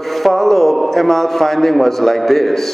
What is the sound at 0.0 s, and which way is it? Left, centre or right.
A man's voice, centre.